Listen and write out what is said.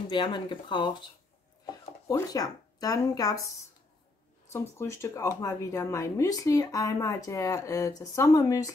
Wärmen gebraucht. Und ja, dann gab es zum Frühstück auch mal wieder mein Müsli. Einmal das Sommermüsli.